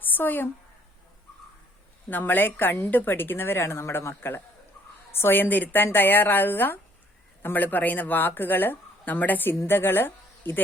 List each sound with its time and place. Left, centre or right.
0.0 s a woman's voice: left
2.0 s a woman's voice: left